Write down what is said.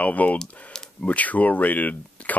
Download mature rated.